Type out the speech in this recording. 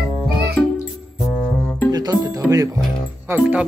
で、立って食べれば。早く食べ。